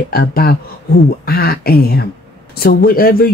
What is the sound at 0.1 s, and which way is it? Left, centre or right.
Speech, left.